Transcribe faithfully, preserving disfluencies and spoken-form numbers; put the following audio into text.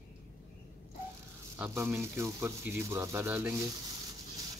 अब हम इनके ऊपर गिरी बुरादा डालेंगे।